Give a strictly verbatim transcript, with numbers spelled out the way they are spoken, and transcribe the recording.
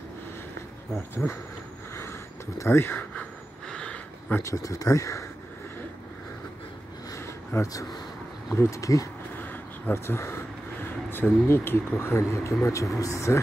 Bardzo. Tutaj. Macie tutaj. Bardzo. Grudki. Bardzo. Cenniki, kochani, jakie macie w Ustce.